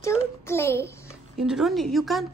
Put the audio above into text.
To play. You don't need, you can't.